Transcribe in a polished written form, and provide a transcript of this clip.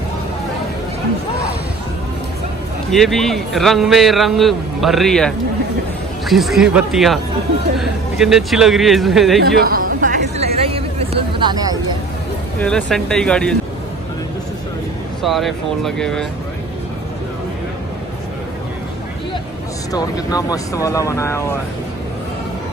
ये भी रंग में रंग भर रही है इसकी बत्तियाँ कितनी अच्छी लग रही है इसमें, देखियो। ऐसे लग रहा है ये भी क्रिसमस मनाने आई है। ये ले सेंटा ही गाड़ी है। सारे फोन लगे हुए हैं। स्टोर कितना मस्त वाला बनाया हुआ है।